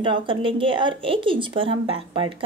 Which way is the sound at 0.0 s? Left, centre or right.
Centre.